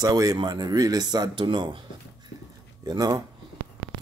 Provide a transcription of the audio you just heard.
Away, man. Really sad to know. You know?